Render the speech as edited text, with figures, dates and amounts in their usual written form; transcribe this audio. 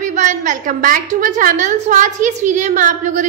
Everyone, welcome back to my channel. So आज की इस वीडियो में आप लोगों ने